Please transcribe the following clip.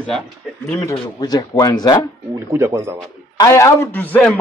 Mimi ndo nilikuja kwanza. Ulikuja kwanza wapi? I have to say.